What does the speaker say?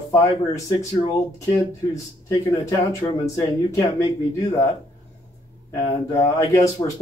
5- or 6-year-old kid who's taking a tantrum and saying, "You can't make me do that." And I guess we're